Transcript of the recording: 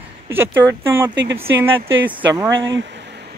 There's a third film I think I've seen that day, Summer.